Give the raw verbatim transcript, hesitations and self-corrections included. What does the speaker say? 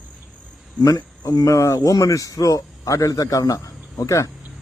ಮನಿ home minister ಆಡಳಿತ ಕಾರಣ. Okay.